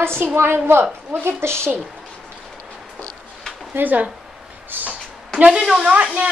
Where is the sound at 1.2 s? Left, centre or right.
Right.